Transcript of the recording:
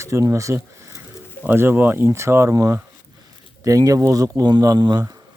Dönmesi acaba intihar mı? Denge bozukluğundan mı?